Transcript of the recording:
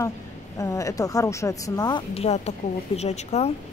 Это хорошая цена для такого пиджачка.